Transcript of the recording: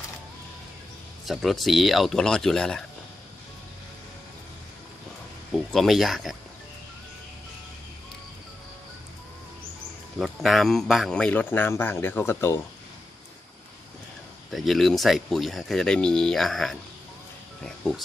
สับปะรดสีเอาตัวรอดอยู่แล้วล่ะ ปลูกก็ไม่ยากอะ รดน้ำบ้างไม่รดน้ำบ้างเดี๋ยวเขาก็โต แต่อย่าลืมใส่ปุ๋ยฮะก็จะได้มีอาหาร ปลูก